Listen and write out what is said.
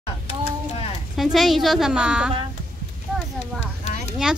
哦。晨晨，你说什么？做什么？你要。